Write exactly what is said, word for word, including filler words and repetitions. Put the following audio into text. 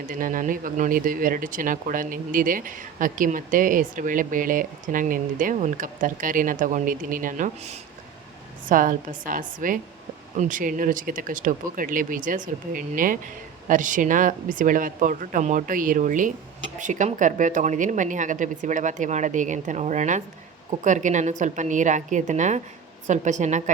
ಅದನ್ನು ನಾನು ಇವಾಗ ನೋಡಿ, ಇದು ಎರಡು ಚೆನ್ನಾಗಿ ಕೂಡ ನೆಂದಿದೆ. ಅಕ್ಕಿ ಮತ್ತು ಹೆಸರುಬೇಳೆ ಬೇಳೆ ಚೆನ್ನಾಗಿ ನೆಂದಿದೆ. ಒಂದು ಕಪ್ ತರಕಾರಿನ ತೊಗೊಂಡಿದ್ದೀನಿ ನಾನು. ಸ್ವಲ್ಪ ಸಾಸಿವೆ, ಹುಣಸೆಹಣ್ಣು, ರುಚಿಗೆ ತಕ್ಕಷ್ಟು ಉಪ್ಪು, ಕಡಲೆ ಬೀಜ, ಸ್ವಲ್ಪ ಎಣ್ಣೆ, ಅರಿಶಿಣ, ಬಿಸಿಬೇಳೆಭಾತ್ ಪೌಡ್ರು, ಟೊಮೊಟೊ, ಈರುಳ್ಳಿ, ಕ್ಯಾಪ್ಸಿಕಮ್, ಕರಿಬೇವು ತೊಗೊಂಡಿದ್ದೀನಿ. ಬನ್ನಿ ಹಾಗಾದರೆ ಬಿಸಿಬೇಳೆಭಾತ್ ಮಾಡೋದು ಹೇಗೆ ಅಂತ ನೋಡೋಣ. ಕುಕ್ಕರ್ಗೆ ನಾನು ಸ್ವಲ್ಪ ನೀರು ಹಾಕಿ ಅದನ್ನು ಸ್ವಲ್ಪ ಚೆನ್ನಾಗಿ.